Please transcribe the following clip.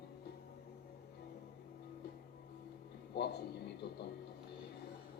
ว่าผมยังมีตัวตนอยู่ตรงนี้